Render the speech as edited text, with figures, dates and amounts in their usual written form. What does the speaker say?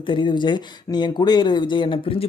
தெரியுது விஜய். நீ என் கூட இரு விஜய், என்னை பிரிஞ்சு.